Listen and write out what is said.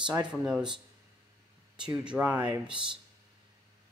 Aside from those two drives,